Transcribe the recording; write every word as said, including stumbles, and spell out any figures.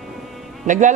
Naglala